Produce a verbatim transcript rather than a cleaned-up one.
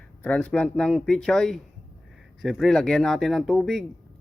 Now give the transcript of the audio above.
Transplant ng pichay. Siyempre, lagyan natin ng tubig.